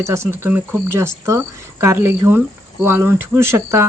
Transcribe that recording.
असेल तर तुम्ही खूप जास्त कारले घेऊन वाळवून ठेवू शकता.